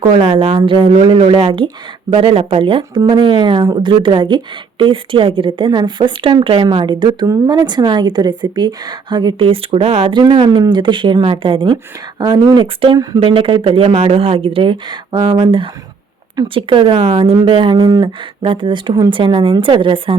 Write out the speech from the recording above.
ಕೊಳ್ಳಲ್ಲ, ಅಂದರೆ ಲೋಳೆ ಲೋಳೆ ಆಗಿ ಬರಲ್ಲ ಪಲ್ಯ. ತುಂಬಾ ಉದ್ರುದ್ರಾಗಿ ಟೇಸ್ಟಿಯಾಗಿರುತ್ತೆ. ನಾನು first time try ಮಾಡಿದ್ದು, ತುಂಬಾ ಚೆನ್ನಾಗಿತ್ತು ರೆಸಿಪಿ ಹಾಗೆ ಟೇಸ್ಟ್ ಕೂಡ. ಆದ್ದರಿಂದ ನಾನು ನಿಮ್ಮ ಜೊತೆ ಶೇರ್ ಮಾಡ್ತಾ ಇದ್ದೀನಿ. ನೀವು ನೆಕ್ಸ್ಟ್ ಟೈಮ್ ಬೆಂಡೆಕಾಯಿ ಪಲ್ಯ ಮಾಡೋ ಹಾಗಿದ್ರೆ ಒಂದು ಚಿಕ್ಕ ನಿಂಬೆ ಹಣ್ಣಿನ ಗಾತ್ರದಷ್ಟು ಹುಣಸೆಹಣ್ಣು ನೆನೆಸಿ ಅದ್ರ ರಸ.